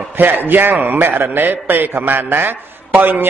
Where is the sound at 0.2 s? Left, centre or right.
Right.